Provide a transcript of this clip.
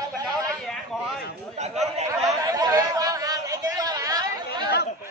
Mình đâu lấy gì ăn rồi.